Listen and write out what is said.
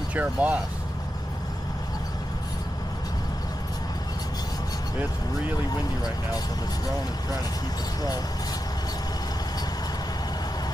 Chair boss. It's really windy right now, so the drone is trying to keep itself.